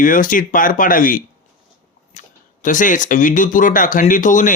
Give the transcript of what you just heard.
व्यवस्थित पार पाडावी. तसेच विद्युत पुरवठा खंडित होऊ नये.